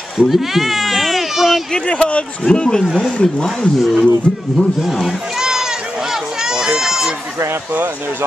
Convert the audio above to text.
Down in front, give your hugs. Move it. Landon Lizer will pick up the first down. Uncle, well, here's your grandpa, and there's